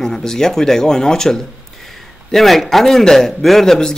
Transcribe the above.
Mana bizga quyidagi oyna ochildi. Demak, ana endi bu yerda bizga.